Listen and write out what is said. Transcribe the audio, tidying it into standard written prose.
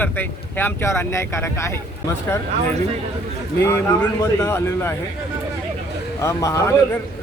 करते, हे आमच्यावर अन्यायकारक आहे. नमस्कार, जय भीम. मी मुलुंडमधनं आलेलो आहे. महानगर.